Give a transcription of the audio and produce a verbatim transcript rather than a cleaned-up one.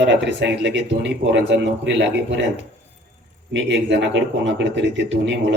रात्री सांगितलं की दोन्ही पोरांचा नोकरी लागेपर्यंत मी एक जणाकडे कोणाकडे तरी ते दोन्ही मुलं.